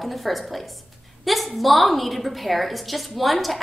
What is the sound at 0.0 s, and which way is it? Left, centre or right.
A woman's voice, centre.